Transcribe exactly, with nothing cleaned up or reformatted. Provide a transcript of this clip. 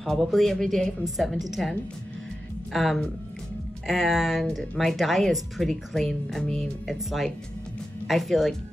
Probably every day from seven to ten. Um, and my diet is pretty clean. I mean, it's like, I feel like.